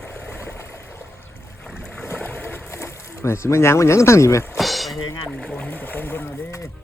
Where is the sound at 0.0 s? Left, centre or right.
Left.